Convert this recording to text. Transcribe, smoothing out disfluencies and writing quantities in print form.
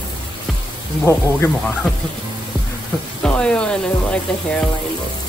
Yung buhok ko, huwag yung mukha. Gusto ko yung ano, makita hairline mo.